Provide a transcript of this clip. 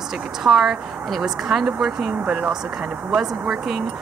Guitar, and it was kind of working, but it also kind of wasn't working.